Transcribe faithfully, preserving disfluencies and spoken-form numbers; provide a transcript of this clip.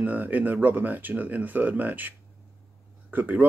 the, in the rubber match, in the, in the third match. Could be wrong.